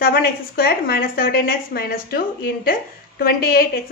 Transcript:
7x square minus 13x minus 2 into 28x.